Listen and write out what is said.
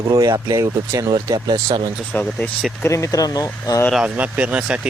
Grow या आपल्या YouTube चॅनलवरती आपल्या सर्वांचं स्वागत आहे. शेतकरी मित्रांनो, राजमा पेरण्यासाठी.